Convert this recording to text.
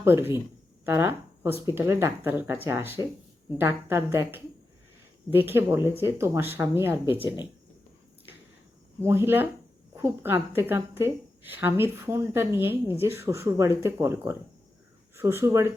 পারভিন তারা হসপিটালে ডাক্তারের কাছে আসে। ডাক্তার দেখে দেখে বলে যে তোমার স্বামী আর বেঁচে নেই। মহিলা খুব কাঁদতে কাঁদতে স্বামীর ফোনটা নিয়েই নিজের শ্বশুরবাড়িতে কল করে। শ্বশুরবাড়িতে।